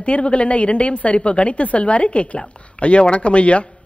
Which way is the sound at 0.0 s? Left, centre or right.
Left.